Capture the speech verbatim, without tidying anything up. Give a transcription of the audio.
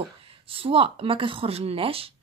Soit ما كتخرج لناش.